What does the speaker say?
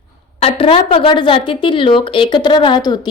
18 पगड जातीतील लोक एकत्र राहत होती.